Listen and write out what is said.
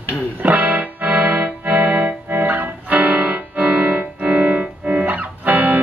(no speech)